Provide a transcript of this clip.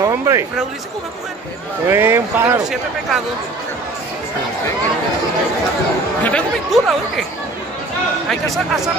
Hombre. Reunirse con una mujer. Eso es un pájaro. Los siete pecados. Yo tengo mis dudas, ¿oíste? Hay que hacer.